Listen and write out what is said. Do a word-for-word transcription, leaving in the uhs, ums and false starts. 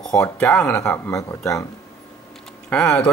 ขอดจ้างนะครับไม้ขอดจ้าง อ่าตัว